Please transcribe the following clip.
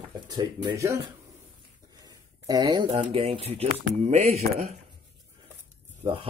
A tape measure, and I'm going to just measure the